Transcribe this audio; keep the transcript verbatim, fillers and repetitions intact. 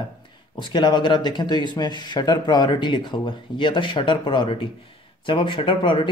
उसके अलावा अगर आप देखें तो इसमें शटर प्रायोरिटी लिखा हुआ है, ये आता है शटर प्रायोरिटी। जब आप शटर प्रायोरिटी।